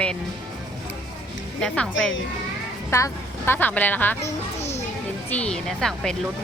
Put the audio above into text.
เป็น แนทสั่งเป็น ตาสั่งเป็นอะไรนะคะ ลิ้นจี่ ลิ้นจี่แนทสั่งเป็น root.